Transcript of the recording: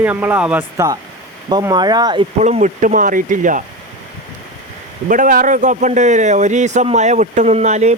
നമ്മളെ അവസ്ഥ. ഇപ്പം മഴ ഇപ്പോഴും വിട്ടു മാറിയിട്ടില്ല. ഇവിടെ വേറൊരു കുഴപ്പമുണ്ട്. ഒരു ദിവസം മഴ വിട്ടു നിന്നാൽ.